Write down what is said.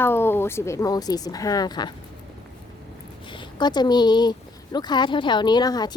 11โมง45ค่ะ ก็จะมีลูกค้าแถวๆนี้แหละค่ะ